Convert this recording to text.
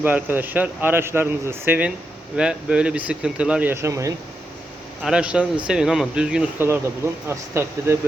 Arkadaşlar, araçlarınızı sevin ve böyle bir sıkıntılar yaşamayın. Araçlarınızı sevin ama düzgün ustalar da bulun. Aksi takdirde.